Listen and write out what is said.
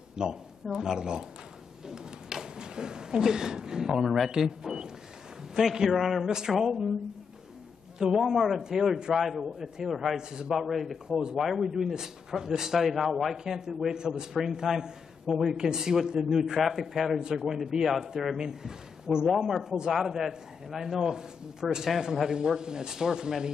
No, No? Not at all. Thank you. Alderman Radtke? Thank you, Your Honor. Mr. Holton, the Walmart on Taylor Drive at Taylor Heights is about ready to close. Why are we doing this study now? Why can't it wait till the springtime when we can see what the new traffic patterns are going to be out there? I mean, when Walmart pulls out of that, and I know firsthand from having worked in that store for many